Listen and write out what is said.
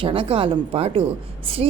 క్షణకాలం పాటు శ్రీ.